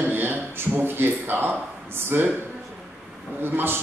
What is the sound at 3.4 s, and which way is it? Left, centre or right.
Speech, right.